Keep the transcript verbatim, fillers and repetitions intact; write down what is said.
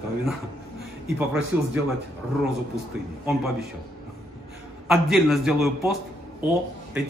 Вина и попросил сделать розу пустыни. Он пообещал. Отдельно сделаю пост о этих.